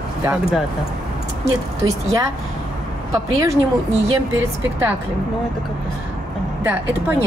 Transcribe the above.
Да. Когда-то. Нет, то есть я по-прежнему не ем перед спектаклем. Ну, это как бы понятно. Да, это понятно.